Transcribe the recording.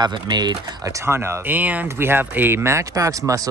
Haven't made a ton of. And we have a Matchbox Muscle.